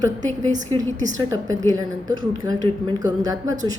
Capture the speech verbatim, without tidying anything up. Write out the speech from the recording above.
प्रत्येक वेळेस कीड ही तिसऱ्या टप्प्यात गेल्यानंतर route canal treatment करून दात वाचू शकतो.